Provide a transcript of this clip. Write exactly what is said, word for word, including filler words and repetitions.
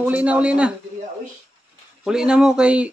Uli na, uli na. Uli na mo kay.